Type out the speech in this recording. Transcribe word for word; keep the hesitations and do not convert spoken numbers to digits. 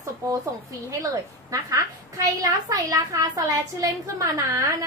สโปรส่งฟรีให้เลยนะคะ ใครรับใส่ราคา slash ชื่อเล่นขึ้นมานะ